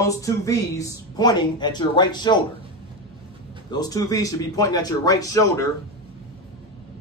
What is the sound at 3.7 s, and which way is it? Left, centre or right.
Speech, centre.